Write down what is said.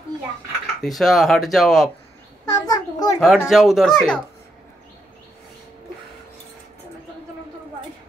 दिशा हट जाओ आप, हट जाओ उधर से। चलो चलो चलो चलो बाय।